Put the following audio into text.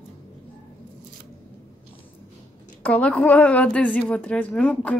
Coloca o adesivo atrás mesmo.